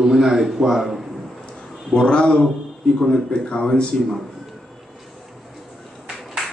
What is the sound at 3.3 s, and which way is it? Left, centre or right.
Speech, left.